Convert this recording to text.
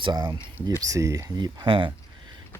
23 24 25.